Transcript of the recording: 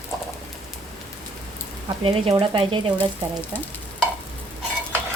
आपल्याला जेवढं पाहिजे तेवढंच करायचं.